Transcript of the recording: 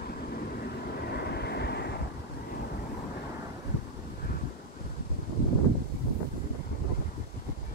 (no speech)